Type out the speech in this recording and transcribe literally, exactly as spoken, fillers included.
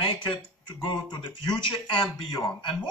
Make it to go to the future and beyond. And what